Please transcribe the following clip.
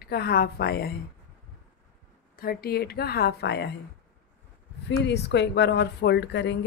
का हाफ आया है, 38 का हाफ आया है। फिर इसको एक बार और फोल्ड करेंगे।